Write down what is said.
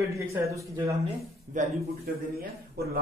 Dx आया तो उसकी जगह हमने वैल्यू पुट कर देनी है और।